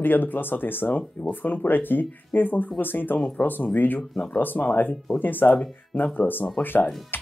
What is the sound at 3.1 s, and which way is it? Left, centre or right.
Speech, left.